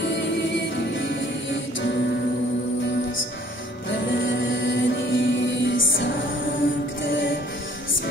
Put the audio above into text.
Veni Sancte.